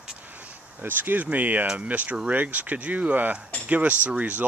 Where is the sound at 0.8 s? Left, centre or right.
Right.